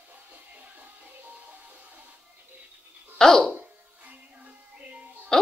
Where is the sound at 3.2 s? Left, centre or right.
Centre.